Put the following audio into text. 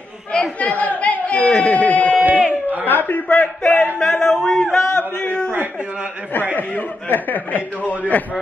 It's Melo's birthday! Happy birthday, Melo! We love you! They frighten you, not they frighten you. I need to hold you.